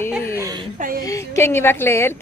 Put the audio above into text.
Sí. ¿Quién iba a creer?